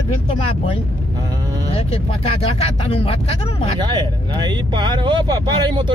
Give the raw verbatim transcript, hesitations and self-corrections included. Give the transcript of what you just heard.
Vem tomar banho. Ah. É que pra cagar, tá no mato, caga no mato. Já era. Aí para, opa, para aí, motorista.